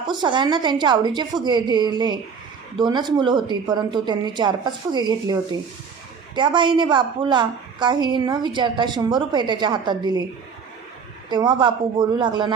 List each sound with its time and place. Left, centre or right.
0.1 s a woman's voice: centre
11.3 s a woman's voice: centre